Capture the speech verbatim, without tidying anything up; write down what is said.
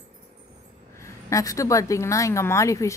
Next பார்த்தீங்கன்னா இங்கே மாலி fish.